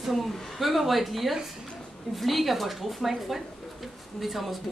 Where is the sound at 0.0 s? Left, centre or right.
Centre.